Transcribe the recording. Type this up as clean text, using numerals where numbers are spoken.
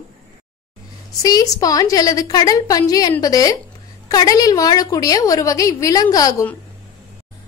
சீ sponge அல்லது கடல் பஞ்சு என்பது கடலில் வாழக்கூடிய ஒரு வகை விலங்காகும்.